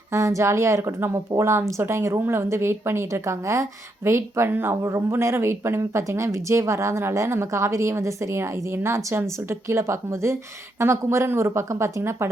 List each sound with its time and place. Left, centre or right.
0.1 s a woman's voice: right